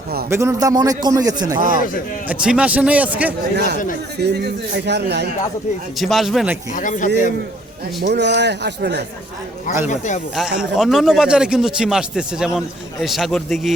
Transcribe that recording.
বেগুনের দাম অনেক কমে গেছে নাকি? আর ছিম আসে নাই আজকে? সিম আইসার নাই। ছিম আসবে নাকি? সিম মনে হয় আসবে না। আসবে। অন্য অন্য বাজারে কিন্তু ছিম আসতেছে, যেমন এই সাগর দিঘি।